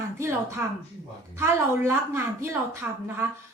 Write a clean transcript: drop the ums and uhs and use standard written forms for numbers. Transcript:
ที่เราทำถ้าเรารักงานที่เราทำนะคะ